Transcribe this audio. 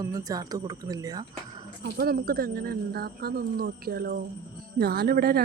ഒന്നും ചേർത്ത് കൊടുക്കുന്നില്ല. അപ്പോൾ നമുക്കിത് എങ്ങനെ ഉണ്ടാക്കാമെന്നൊന്ന് നോക്കിയാലോ. ഞാനിവിടെ.